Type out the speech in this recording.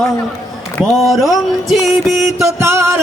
বরং জীবিত তার।